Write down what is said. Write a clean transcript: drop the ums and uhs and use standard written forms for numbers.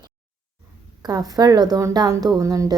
കഫം ഉള്ളതുകൊണ്ടാണെന്ന് തോന്നുന്നുണ്ട്.